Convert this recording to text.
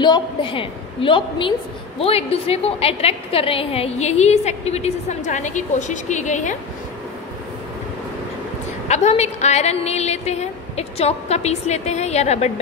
Locked हैं। Locked means वो एक दूसरे को अट्रैक्ट कर रहे हैं। यही इस एक्टिविटी से समझाने की कोशिश की गई है। अब हम एक आयरन नेल लेते हैं, एक चौक का पीस लेते हैं या रबड़।